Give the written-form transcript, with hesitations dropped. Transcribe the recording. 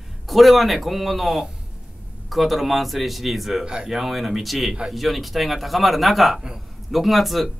これはね、今後のクワトロマンスリーシリーズ、ヤンオへの道、非常に期待が高まる中、6月。